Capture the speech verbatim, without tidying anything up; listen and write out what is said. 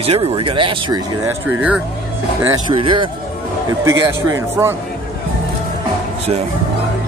Everywhere. You got ashtrays. You got ashtray there, got ashtray there, a big ashtray in the front. So.